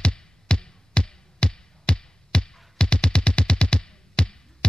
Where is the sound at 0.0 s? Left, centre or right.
Left.